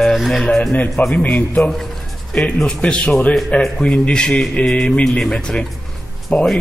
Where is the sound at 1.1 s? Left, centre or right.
Left.